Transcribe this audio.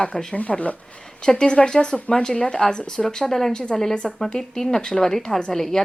आकर्षण ठरलं. छत्तीसगडच्या सुकमा जिल्ह्यात आज सुरक्षा दलांशी झालेल्या चकमकीत तीन नक्षलवादी ठार झाले. या.